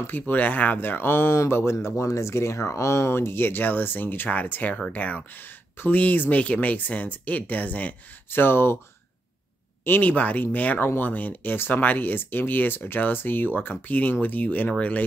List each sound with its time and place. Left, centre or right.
0.0 s speech: left
8.3 s speech: left
9.8 s speech: left